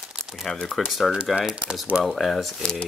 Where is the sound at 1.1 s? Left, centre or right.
Centre.